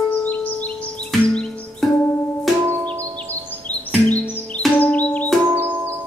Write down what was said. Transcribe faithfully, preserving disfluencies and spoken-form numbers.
(no speech)